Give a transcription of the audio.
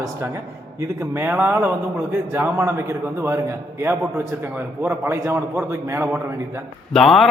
வச்சுட்டாங்க. இதுக்கு மேலால வந்து உங்களுக்கு ஜாமானம் வைக்கிறதுக்கு வந்து பாருங்க கேப் போட்டு வச்சிருக்காங்க. பாருங்க, பூரா பழைய ஜாமான் பூரா தூக்கி மேலே போட்ட வேண்டியது தான்.